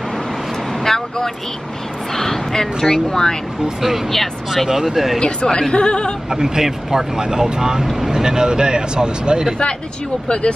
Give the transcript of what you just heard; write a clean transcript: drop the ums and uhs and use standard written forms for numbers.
Now we're going to eat pizza and drink wine. Cool thing. Ooh, yes, wine. So the other day, yes, wine. I've been paying for parking like the whole time, and then the other day I saw this lady. The fact that you will put this